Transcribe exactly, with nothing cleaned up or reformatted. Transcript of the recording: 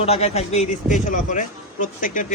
টাকায় থাকবে ঈদ স্পেশাল অফারে প্রত্যেকটা।